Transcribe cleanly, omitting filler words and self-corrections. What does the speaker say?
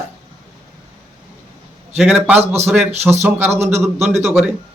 সেখানে 5 বছরের সশ্রম কারাদণ্ডে দণ্ডিত করে।